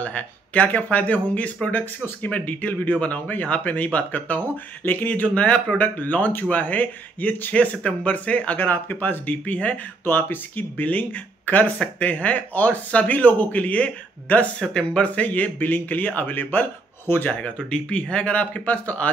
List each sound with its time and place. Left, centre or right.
0.0 s speech: left
5.8 s speech: left
10.0 s speech: left
17.3 s speech: left